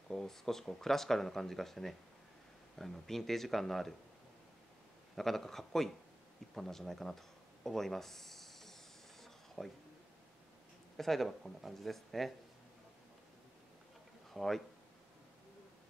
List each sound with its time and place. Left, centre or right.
0.1 s speech: centre
5.1 s speech: centre
11.0 s speech: centre
14.3 s speech: centre